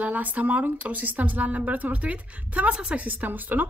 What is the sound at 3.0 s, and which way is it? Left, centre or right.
Speech, right.